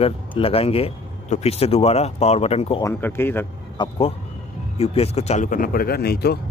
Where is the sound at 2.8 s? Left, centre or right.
Centre.